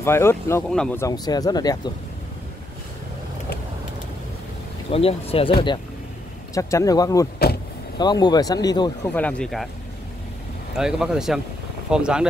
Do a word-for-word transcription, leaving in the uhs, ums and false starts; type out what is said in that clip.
Vios nó cũng là một dòng xe rất là đẹp rồi. Các bác nhé, xe rất là đẹp, chắc chắn cho các bác luôn. Các bác mua về sẵn đi thôi, không phải làm gì cả. Đây các bác có thể xem form dáng đây.